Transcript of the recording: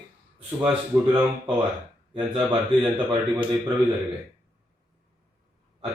सुभाष गोटूराम पवार यांचा भारतीय जनता पार्टीमध्ये प्रवेश झालेला आहे.